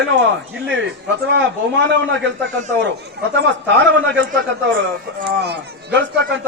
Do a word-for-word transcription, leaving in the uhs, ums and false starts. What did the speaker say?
ಏನು ಇಲ್ಲಿ ಪ್ರಥಮ ಬಹುಮಾನವನ್ನ ಗೆಲ್ತಕ್ಕಂಥವ್ರು, ಪ್ರಥಮ ಸ್ಥಾನವನ್ನ ಗೆಲ್ತಕ್ಕಂಥವ್ರು, ಆ, ಗಳಿಸ್ತಕ್ಕಂಥ.